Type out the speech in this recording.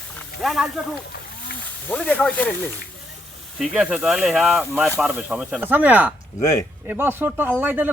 দেন আজ একটু বলে দেখা হইতে রে। ঠিক আছে, তাহলে হ্যাঁ মায় পারবে, সমস্যা না। আসামিয়া যে এবছর তো আল্লাহ দিলে।